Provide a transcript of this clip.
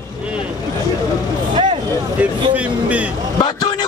Efimbi. Batuni.